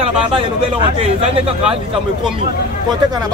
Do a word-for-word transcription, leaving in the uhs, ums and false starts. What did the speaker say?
Na balabala elobi eloko te, ezali nde kaka likambo ekomi koteka na.